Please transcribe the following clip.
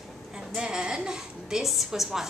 And then this was one.